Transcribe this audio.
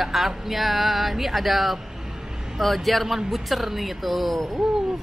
Artnya ini ada German Butcher nih tuh.